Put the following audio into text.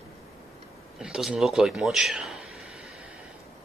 It doesn't look like much.